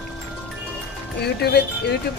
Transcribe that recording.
YouTube.